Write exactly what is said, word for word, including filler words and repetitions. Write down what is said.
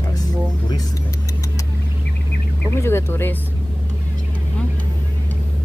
Embung. Turis. Kamu juga turis? Hmm?